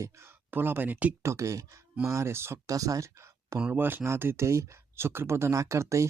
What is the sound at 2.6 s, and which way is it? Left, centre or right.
Speech, right.